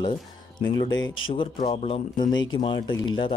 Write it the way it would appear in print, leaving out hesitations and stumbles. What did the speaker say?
നിങ്ങളുടെ sugar problem എന്നേക്കുമായിട്ട് ഇല്ലാതാ.